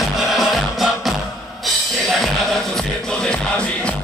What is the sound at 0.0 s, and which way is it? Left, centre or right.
Music, centre.